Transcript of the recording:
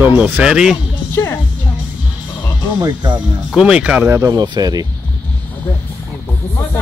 Domnul Feri. Ce? Cum e carnea? Cum e carnea, domnul Feri?